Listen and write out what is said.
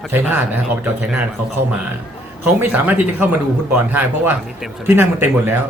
ชัยนาทนะฮะอบจชัยนาทเขาเข้ามา เขาไม่สามารถที่จะเข้ามาดูฟุตบอลได้เพราะว่าที่นั่งมันเต็มหมดแล้ว